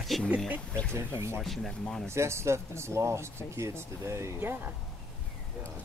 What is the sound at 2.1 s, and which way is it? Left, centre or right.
Speech, right.